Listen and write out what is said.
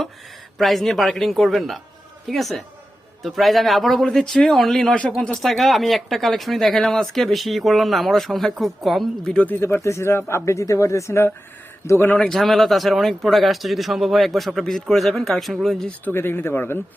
Price নিয়ে marketing করবেন না, ঠিক আছে? তো প্রাইস আমি আবারও বলে দিচ্ছি, অনলি 950 টাকা। আমি একটা কালেকশনই দেখাইলাম আজকে, বেশি করলাম না, আমারও সময় খুব কম, ভিডিও দিতে পারতেছি না, আপডেট দিতে পারতেছি না, দোকানে অনেক ঝামেলা, তাছাড়া অনেক প্রোডাক্ট আসছে। যদি সম্ভব হয় একবার সবটা ভিজিট করে যাবেন, কালেকশনগুলো নিজ চোখে দেখে নিতে পারবেন।